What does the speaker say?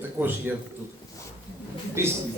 Також є тут пісні.